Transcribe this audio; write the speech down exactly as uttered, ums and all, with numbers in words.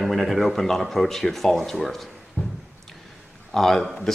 And when it had opened on approach, he had fallen to earth. Uh, this